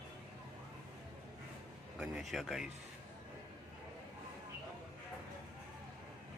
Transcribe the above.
Ganyan siya, guys.